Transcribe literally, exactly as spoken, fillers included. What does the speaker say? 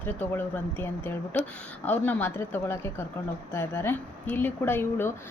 ತೊಗೊಳ್ಳೋರಂತೆ ಅಂತ ಹೇಳ್ಬಿಟ್ಟು ಅವ್ರನ್ನ ಮಾತ್ರೆ ತೊಗೊಳಕ್ಕೆ ಕರ್ಕೊಂಡು ಹೋಗ್ತಾ ಇದ್ದಾರೆ. ಇಲ್ಲಿ ಕೂಡ ಇವಳು.